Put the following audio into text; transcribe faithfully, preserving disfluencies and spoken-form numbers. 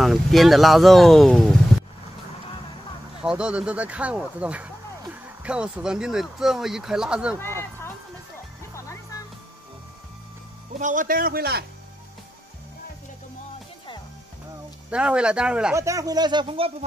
点的腊肉，好多人都在看我，知道吗？看我手上拎的这么一块腊肉。不怕，我等会儿回来。等会儿回来，等会儿回来。我等会儿回来噻，峰哥不怕。